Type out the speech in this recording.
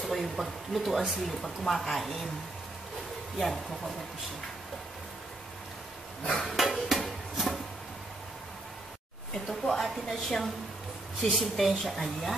Ko yung pagluto ang sili pag kumakain. Yan, kukuha ko siya. Ito po, atin na siyang sisintensya. Ayan.